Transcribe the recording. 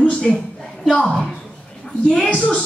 Huske det. Nå, Jesus.